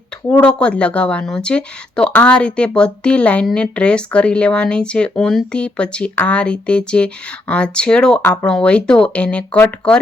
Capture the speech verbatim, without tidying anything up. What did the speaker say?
થોડોક જ લગાવવાનો છે. તો આ રીતે બધી લાઈનને ટ્રેસ કરી લેવાની છે ઊનથી. પછી આ રીતે જે છેડો આપણો વધ્યો એને કટ કરી.